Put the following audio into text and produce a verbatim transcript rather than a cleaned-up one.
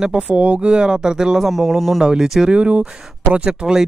ഇപ്പോൾ ഫോഗ് കയറാ അത്തരത്തിലുള്ള സംഭവങ്ങളൊന്നും ഉണ്ടാവില്ല. ചെറിയൊരു പ്രൊജക്ടർ ലൈറ്റ്.